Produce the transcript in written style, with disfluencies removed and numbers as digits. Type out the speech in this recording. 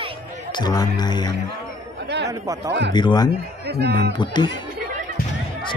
celana yang kebiruan dan putih.